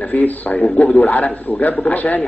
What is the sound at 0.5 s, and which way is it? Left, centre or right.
Speech, left.